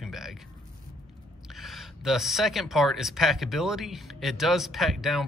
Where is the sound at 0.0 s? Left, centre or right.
Centre.